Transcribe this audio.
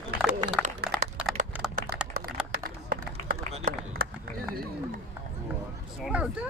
Well done.